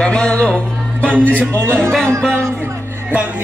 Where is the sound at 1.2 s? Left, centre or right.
Centre.